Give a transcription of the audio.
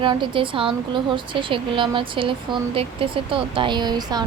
ব্যাকগ্রাউন্ডে যে সাউন্ডগুলো হচ্ছে সেগুলো আমার ছেলে ফোন দেখতেছে, তো তাই ওই সাউন্ড।